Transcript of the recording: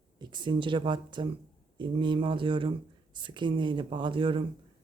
İlk zincire battım. İlmeğimi alıyorum. Sık iğne ile bağlıyorum.